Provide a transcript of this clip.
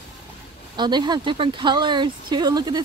Oh, they have different colors too. Look at this.